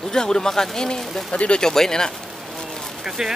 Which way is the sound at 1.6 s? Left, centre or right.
Centre.